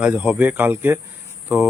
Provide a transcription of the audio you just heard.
কাজ হবে কালকে। তো।